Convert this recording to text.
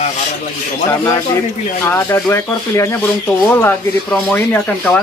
Karena lagi promo. Karena ada dua ekor pilihannya burung tuwul lagi dipromoin ya kan kawan.